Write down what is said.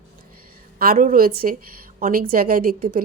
আরও রয়েছে অনেক জায়গায় দেখতে পেলাম।